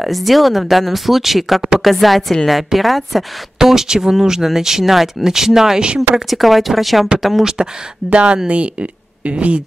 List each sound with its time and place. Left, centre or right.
0.0 s speech: centre
3.5 s speech: centre
8.1 s speech: right